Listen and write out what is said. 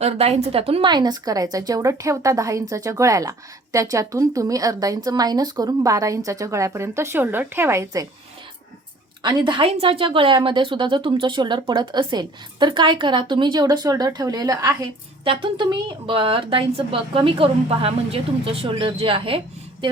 अर्धा इंच त्यातून मायनस करायचा. जेवढं ठेवता 10 इंचाच्या गळ्याला त्याच्यातून तुम्ही अर्धा इंच मायनस करून 12 इंचाच्या गळ्यापर्यंत शोल्डर ठेवायचं आहे. आणि 10 इंचाच्या गळ्यामध्ये सुद्धा जर तुमचं शोल्डर पडत असेल तर काय करा, तुम्ही जेवढं शोल्डर ठेवलेलं आहे त्यातून तुम्ही अर्धा इंच कमी करून पहा, म्हणजे तुमचं शोल्डर जे आहे ते.